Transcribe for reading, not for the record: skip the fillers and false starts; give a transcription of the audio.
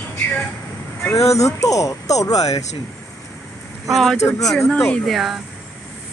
它要能倒转也行。哦，就智能一点。